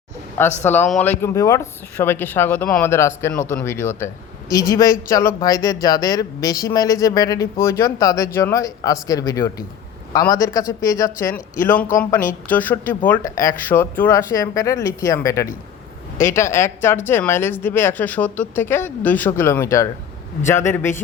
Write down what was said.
আসসালামু আলাইকুম ভিউয়ার্স, সবাইকে স্বাগতম আমাদের আজকের নতুন ভিডিওতে। ইজি বাইক চালক ভাইদের যাদের বেশি মাইলেজের ব্যাটারি প্রয়োজন, তাদের জন্য আজকের ভিডিওটি। আমাদের কাছে পেয়ে যাচ্ছেন ইলং কোম্পানির 64 ভোল্ট 184 অ্যাম্পিয়ারের লিথিয়াম ব্যাটারি। এটা এক চার্জে মাইলেজ দিবে 170 থেকে 200 কিলোমিটার। যাদের বেশি